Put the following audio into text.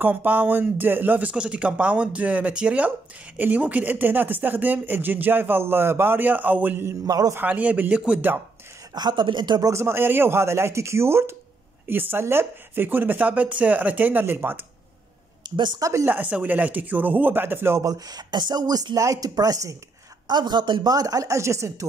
Compound، low viscosity compound material، اللي ممكن انت هنا تستخدم ال gingival barrier أو المعروف حاليا بال liquid dam، احطه بال interproximal area، وهذا light cured يتصلب فيكون بمثابة retainer لل band. بس قبل لا أسوي له light cure وهو بعد flowable، أسوي slight pressing، اضغط ال band على ال adjacent.